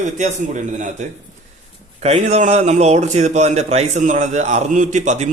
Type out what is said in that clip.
വ്യത്യാസം കൂടിയുണ്ട് ഇതിനകത്ത്. കഴിഞ്ഞ തവണ നമ്മൾ ഓർഡർ ചെയ്തപ്പോൾ അതിന്റെ പ്രൈസ് എന്ന് പറയുന്നത് 613.